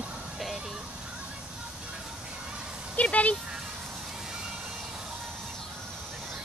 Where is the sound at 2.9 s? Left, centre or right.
Left.